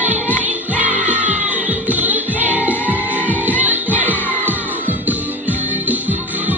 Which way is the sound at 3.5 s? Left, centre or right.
Right.